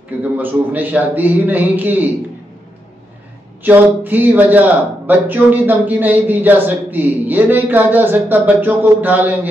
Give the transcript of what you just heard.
क्योंकि मौसूफ ने शादी ही नहीं की। चौथी वजह, बच्चों की धमकी नहीं दी जा सकती। ये नहीं कहा जा सकता बच्चों को उठा लेंगे।